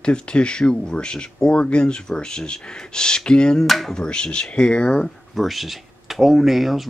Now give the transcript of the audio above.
Tissue versus organs versus skin versus hair versus toenails.